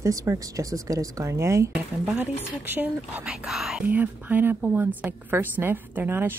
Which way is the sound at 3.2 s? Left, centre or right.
Centre.